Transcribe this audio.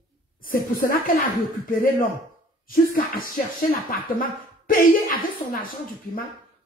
C'est pour cela qu'elle a récupéré l'homme jusqu'à chercher l'appartement, payer avec son argent du piment.